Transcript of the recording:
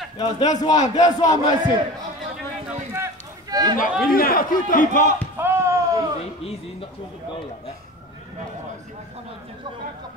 Yes, there's one, Mason. Win that, win that. Keeper. Easy, easy, not too good goal like that.